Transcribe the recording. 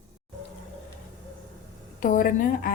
തോരന്.